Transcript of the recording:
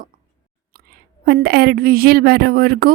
ಒಂದು ಎರಡು ವಿಷಿಲ್ ಬರೋವರೆಗೂ.